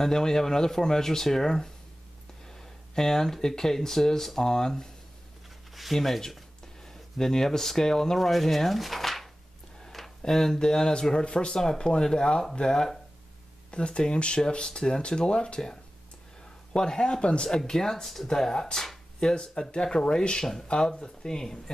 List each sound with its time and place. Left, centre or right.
0.0 s speech: centre
2.9 s speech: centre
5.8 s speech: centre
13.7 s speech: left